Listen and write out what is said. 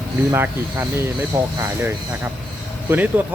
มีมากี่คันนี่ไม่พอขายเลยนะครับ ตัวนี้ตัว